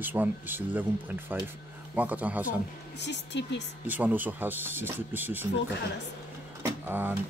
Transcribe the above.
This one is 11.5. One carton has 60 pieces. This one also has 60 pieces in the carton. Colors. And